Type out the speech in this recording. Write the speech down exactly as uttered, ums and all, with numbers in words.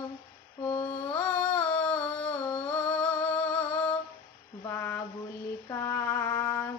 ओ बाबुल का।